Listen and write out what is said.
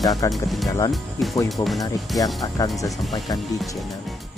Tidak akan ketinggalan info-info menarik yang akan saya sampaikan di channel.